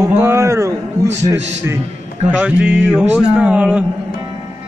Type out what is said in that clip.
Pivovar u cesty, každý ho znal.